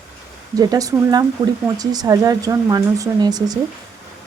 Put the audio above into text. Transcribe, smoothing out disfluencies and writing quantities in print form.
যেটা শুনলাম 20-25 হাজার জন মানুষজন এসেছে।